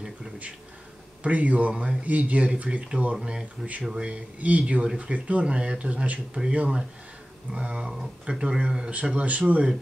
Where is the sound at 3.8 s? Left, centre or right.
Centre.